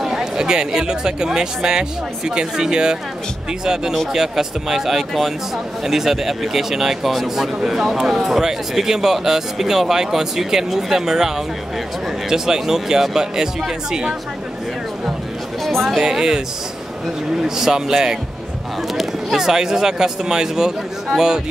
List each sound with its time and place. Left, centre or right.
0.0 s chatter: centre
0.7 s speech: centre
15.6 s a sound: centre
16.0 s speech: centre